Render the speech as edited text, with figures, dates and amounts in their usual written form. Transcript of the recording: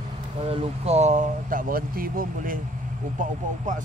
Kalau luka tak berhenti pun boleh upak-upak-upak.